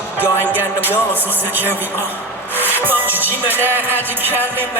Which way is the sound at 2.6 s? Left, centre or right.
Right.